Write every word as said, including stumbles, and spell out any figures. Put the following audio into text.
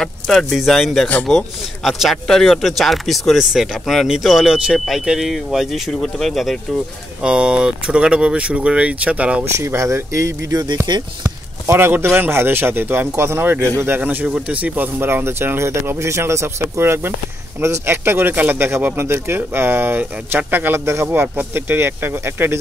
চারটা ডিজাইন দেখাবো, আর চারটারই হচ্ছে চার পিস করে সেট। আপনারা নিতে হলে হচ্ছে পাইকারি ওয়াইজি শুরু করতে পারেন। যাদের একটু ছোটোখাটোভাবে শুরু করার ইচ্ছা তারা অবশ্যই ভাইদের এই ভিডিও দেখে অর্ডার করতে পারেন ভাইদের সাথে। তো আমি কথা না বলে ড্রেসগুলো দেখানো শুরু করতেছি। প্রথমবার আমাদের চ্যানেল হয়ে থাকলে অবশ্যই চ্যানেলটা সাবস্ক্রাইব করে রাখবেন। আমরা জাস্ট একটা করে কালার দেখাবো আপনাদেরকে, চারটা কালার দেখাবো, আর প্রত্যেকটারই একটা একটা ডিজাইন।